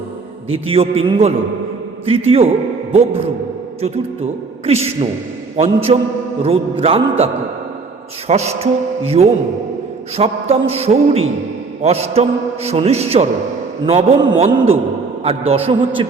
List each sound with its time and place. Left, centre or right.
0.5 s a man's voice: right
3.8 s a man's voice: right
8.3 s a man's voice: right